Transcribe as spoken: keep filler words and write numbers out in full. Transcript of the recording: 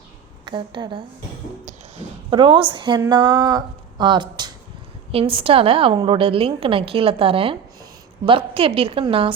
கரெக்டாடா? Rose henna art இன்ஸ்டாவில் அவங்களோட link நான் கீழே தரேன். ஒர்க் எப்படி இருக்குன்னு நான்.